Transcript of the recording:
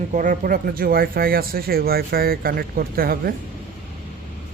করার পর আপনার যে ওয়াইফাই আছে সেই ওয়াইফাই কানেক্ট করতে হবে।